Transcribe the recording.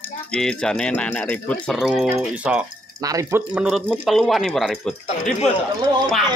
Iki jane nek ribut seru iso. Nak ribut menurutmu telu wani ora ribut? Ribut.